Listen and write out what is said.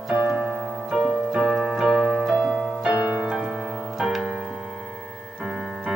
(no speech)